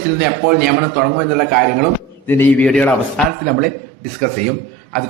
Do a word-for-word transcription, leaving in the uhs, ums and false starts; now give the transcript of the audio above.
നിന്ന് എപ്പോൾ നിയമനം തുടങ്ങും എന്നുള്ള കാര്യങ്ങളും ഇതിന്റെ ഈ വീഡിയോയുടെ അവസാനത്തിൽ നമ്മൾ ഡിസ്കസ് ചെയ്യും. അത്.